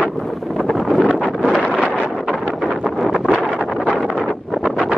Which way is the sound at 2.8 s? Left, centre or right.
Centre.